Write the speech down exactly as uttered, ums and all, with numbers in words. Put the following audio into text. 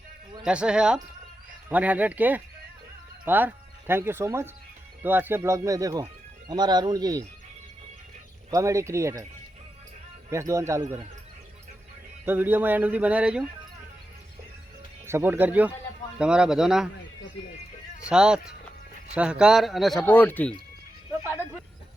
कैसे हैं आप? वन हंड्रेड के पार, thank you so much. तो आज के ब्लॉग में देखो, हमारा अरुण जी कॉमेडी क्रिएटर ભેંસ દોવાનું ચાલુ કરે. તો વિડીયોમાં એન્ડ સુધી બન્યા રહેજો, સપોર્ટ કરજો. તમારા બધાના સાથ, સહકાર અને સપોર્ટથી.